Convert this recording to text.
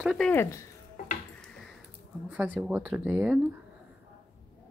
Outro dedo. Vamos fazer o outro dedo.